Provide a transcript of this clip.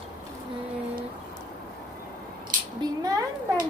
Bilmem ben.